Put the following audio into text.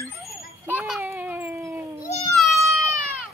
Yay!